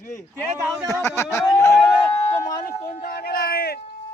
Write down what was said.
ते जाऊ द्या बाबा, तो माणूस कोणता आलेला आहे?